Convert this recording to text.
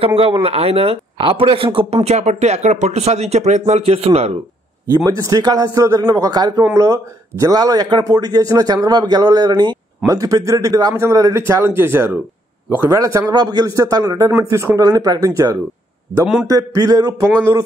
గా ఉన్న ఆయన ఆపరేషన్ కుప్పం చేపట్టి అక్కడ పట్టు సాధించే ప్రయత్నాలు చేస్తున్నారు. ఈ మధ్య శ్రీకాళహస్తిలో జరిగిన ఒక కార్యక్రమంలో జిల్లాలో ఎక్కడ పోటీ చేసినా చంద్రబాబు గెలవలేరని మంత్రి పెద్దిరెడ్డి రామచంద్రారెడ్డి ఛాలెంజ్ చేశారు. ఒకవేళ చంద్రబాబు గెలిస్తే తాను రిటైర్మెంట్ తీసుకుంటానని ప్రకటించారు. దమ్ముంటే పీలేరు, పుంగనూరు.